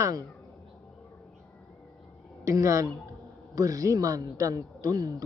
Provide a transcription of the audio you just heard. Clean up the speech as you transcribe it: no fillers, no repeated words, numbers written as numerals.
Dengan beriman dan tunduk.